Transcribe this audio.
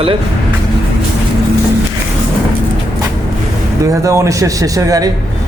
2019-এর শেষের গাড়ি।